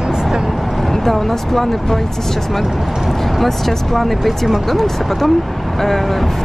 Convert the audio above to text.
Да, у нас планы пойти сейчас у нас сейчас планы пойти в Макдональдс, а потом в